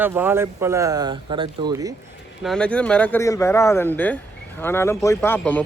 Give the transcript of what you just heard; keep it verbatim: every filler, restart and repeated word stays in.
வாழைப்பழ கடை தொகுதி. நான் நினச்சது மரக்கறிகள் வராதண்டு, ஆனாலும் போய் பார்ப்போம்.